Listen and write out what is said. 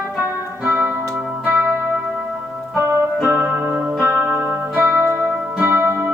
(no speech)